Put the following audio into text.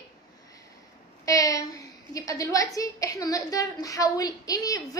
يبقى دلوقتي إحنا نقدر نحول any.